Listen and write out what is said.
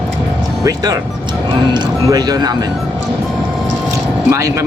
Waiter. Waiter namin. Kumain kami.